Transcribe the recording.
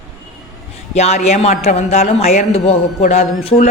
யார் ஏமாற்ற வந்தாலும் அயர்ந்து போகக்கூடாது. சூழல்.